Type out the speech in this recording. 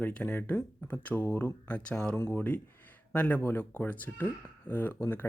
കഴിക്കാനായിട്ട്. അപ്പം ചോറും ആ ചാറും കൂടി നല്ലപോലെ കുഴച്ചിട്ട് ഒന്ന്.